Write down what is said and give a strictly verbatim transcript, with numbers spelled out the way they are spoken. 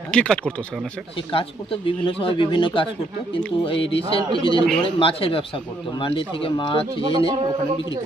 কি কাজ করতো সেখানে সে? সে কাজ করতো, বিভিন্ন সময় বিভিন্ন কাজ করতো, কিন্তু এই রিসেন্ট কিছুদিন ধরে মাছের ব্যবসা করতো, মান্ডি থেকে মাছ এনে ওখানে বিক্রি করতো।